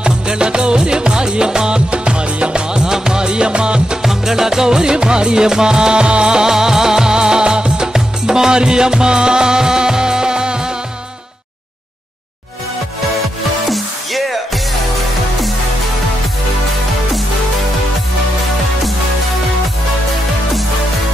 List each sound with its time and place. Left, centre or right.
0.0 s music: right
4.0 s music: centre; by 6.3 s right
6.3 s music: centre
13.7 s music: centre